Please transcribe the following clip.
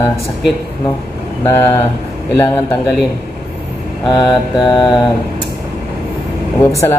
Sakit, no, na kailangan tanggalin. At nagpapasalamat.